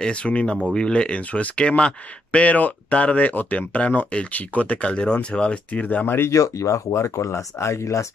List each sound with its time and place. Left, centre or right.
0.0 s speech: centre
6.3 s speech: left